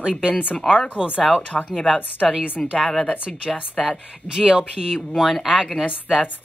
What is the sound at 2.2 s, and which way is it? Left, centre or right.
Speech, right.